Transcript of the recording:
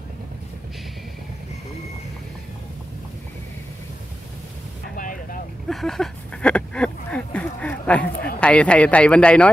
Thầy bên đây nói.